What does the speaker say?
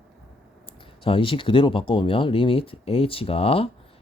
자, 이 식 그대로 바꿔보면 limit h가